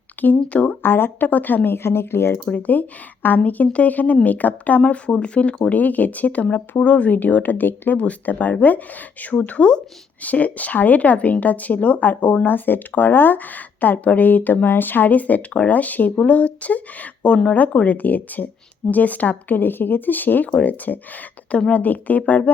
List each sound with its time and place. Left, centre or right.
0.4 s speech: left
0.8 s speech: left
1.3 s speech: left
1.7 s speech: left
2.7 s speech: left
4.8 s speech: left
7.9 s speech: left
12.5 s speech: left
13.8 s speech: left